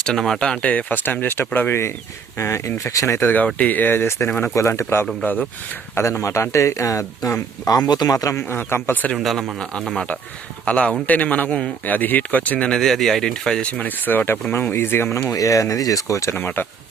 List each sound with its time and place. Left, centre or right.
0.0 s speech: centre; by 1.8 s left
2.4 s speech: left
3.2 s a man's voice: left
5.2 s speech: left
5.9 s speech: left
7.7 s speech: left
8.4 s speech: left
9.2 s speech: centre
10.7 s speech: centre
12.8 s speech: centre
13.7 s speech: left
15.1 s speech: left
16.4 s speech: left